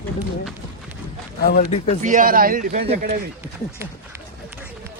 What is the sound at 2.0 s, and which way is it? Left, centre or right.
A man's voice, right.